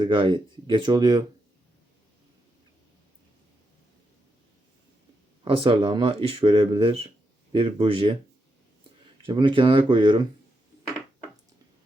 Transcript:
Gayet geç oluyor. Hasarlı ama iş görebilir bir buji. Şimdi bunu kenara koyuyorum.